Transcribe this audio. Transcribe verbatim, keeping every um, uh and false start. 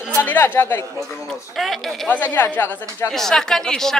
Zana iriya jaga ariko. Wazanye iriya jaga, zana ijaga. Ishaka ni ishaka.